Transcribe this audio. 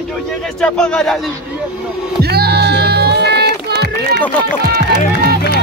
Yo llegue se apagará el invierno.